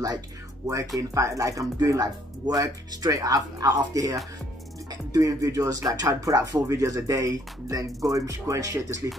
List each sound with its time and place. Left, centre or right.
0.7 s speech: right